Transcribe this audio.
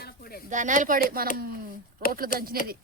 ధనియాల పొడి మనం రోట్లు దంచినది.